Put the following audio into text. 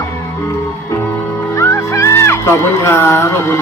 ขอบคุณครับขอบคุณ。